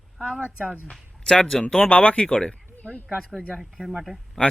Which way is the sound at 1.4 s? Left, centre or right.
Centre.